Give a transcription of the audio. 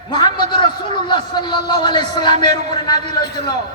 মুহাম্মদ রাসূলুল্লাহ সাল্লাল্লাহু আলাইহি সাল্লামের উপরে নাজিল হয়েছিল।